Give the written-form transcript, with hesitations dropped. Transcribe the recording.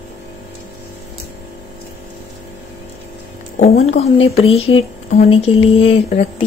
Oven को हमने pre heat होने के लिए रख।